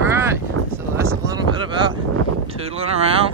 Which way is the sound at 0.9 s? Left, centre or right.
Right.